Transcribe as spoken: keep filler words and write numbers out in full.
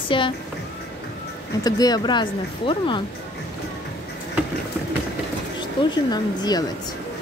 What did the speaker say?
Это Г-образная форма. Что же нам делать?